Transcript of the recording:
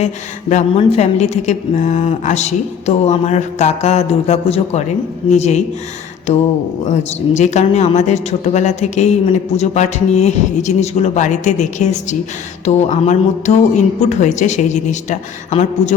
ব্রাহ্মণ ফ্যামিলি থেকে আসি, তো আমার কাকা দুর্গাপুজো করেন নিজেই। তো যে কারণে আমাদের ছোটোবেলা থেকেই মানে পুজো পাঠ নিয়ে এই জিনিসগুলো বাড়িতে দেখে এসেছি। তো আমার মধ্যেও ইনপুট হয়েছে সেই জিনিসটা। আমার পুজো।